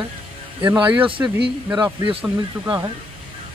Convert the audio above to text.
NIOS से भी मेरा अफिलिएशन मिल चुका है।